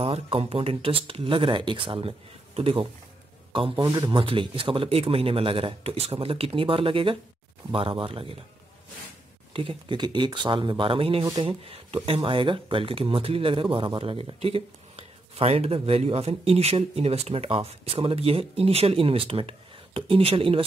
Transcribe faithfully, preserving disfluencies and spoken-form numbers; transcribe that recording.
Compound interest लग रहा है एक साल में। तो देखो कंपाउंडेड मंथली, इसका मतलब एक महीने में लग रहा है, तो इसका मतलब कितनी बार लगेगा, बारह बार लगेगा, ठीक है, क्योंकि एक साल में बारह महीने होते हैं तो एम आएगा ट्वेल्व, क्योंकि मंथली लग रहा है तो बारह बार लगेगा, ठीक है। Find the value of an initial investment of, इसका मतलब ये है इनिशियल इन्वेस्टमेंट, तो इनिशियल इन्वेस्टमेंट।